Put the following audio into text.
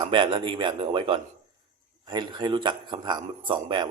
แบบนั้นอีกแบบหนึ่งเอาไว้ก่อน ให้รู้จักคำถามสองแบบ